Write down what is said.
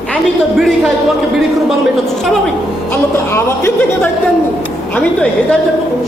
আমি তো বিড়ি খাই, তোমাকে বিড়ি করে বানাবো, এটা তো স্বাভাবিক। আল্লাহ তো আমাকে তো হেদায়েত দেননি, আমি তো হেদায়েতের কোনো।